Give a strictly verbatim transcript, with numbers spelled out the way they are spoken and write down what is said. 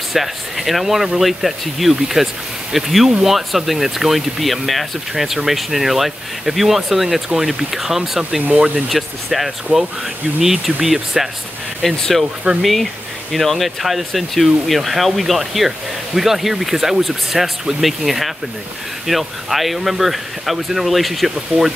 Obsessed. And I wanna relate that to you because if you want something that's going to be a massive transformation in your life, if you want something that's going to become something more than just the status quo, you need to be obsessed. And so for me, you know, I'm gonna tie this into, you know, how we got here. We got here because I was obsessed with making it happen. You know, I remember I was in a relationship before.